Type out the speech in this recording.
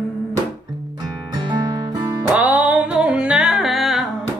Although now.